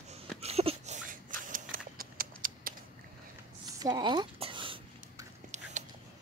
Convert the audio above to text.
Set.